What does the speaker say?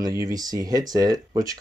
The UVC hits it, which